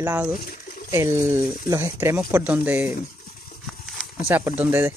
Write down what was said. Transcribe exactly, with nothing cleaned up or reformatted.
Lado el, los extremos por donde, o sea, por donde